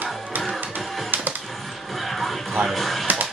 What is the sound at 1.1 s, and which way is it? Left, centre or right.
Music, right.